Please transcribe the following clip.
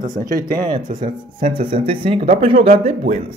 180, 165, dá pra jogar de buenas.